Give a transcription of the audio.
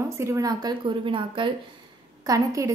சிறுவினாக்கள், குறுவினாக்கள், கணக்கீடு.